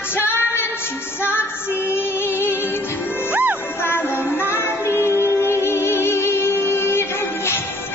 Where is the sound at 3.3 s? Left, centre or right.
Right.